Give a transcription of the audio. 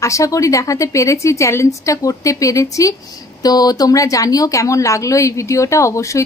আশা করি দেখাতে পেরেছি, চ্যালেঞ্জটা করতে পেরেছি। তো তোমরা জানিও কেমন লাগলো এই ভিডিওটা অবশ্যই।